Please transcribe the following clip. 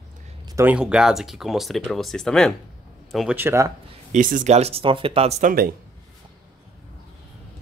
Que estão enrugados aqui, que eu mostrei pra vocês, tá vendo? Então vou tirar esses galhos que estão afetados também.